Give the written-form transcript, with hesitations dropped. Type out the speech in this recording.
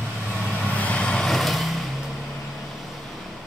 (no speech)